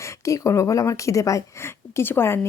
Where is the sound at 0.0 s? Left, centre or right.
Left.